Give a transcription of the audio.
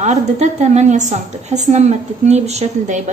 العرض ده 8 سم، بحيث لما تتنيه بالشكل ده يبقى.